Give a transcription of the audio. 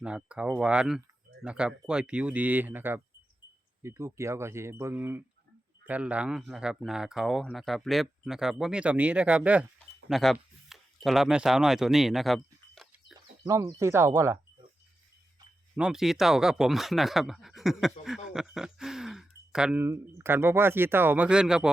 หนักเขาหวานนะครับกล้วยผิวดีนะครับ ที่ผู้เขียวก็สิเบิ่ง แผ่นหลังนะครับหน้าเขานะครับ เล็บนะครับว่ามีตำหนินะครับเด้อนะครับ สำหรับแม่สาวน้อยตัวนี้นะครับ นมสีเต้าบ่ล่ะ นมสีเต้าครับผม นะครับ คันบ่ว่าสีเต้ามาขึ้นครับผม